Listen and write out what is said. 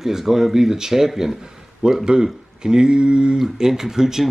Is going to be the champion. What, Boo, can you, in Capuchin,